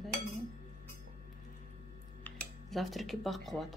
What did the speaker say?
Завтраки бақувват.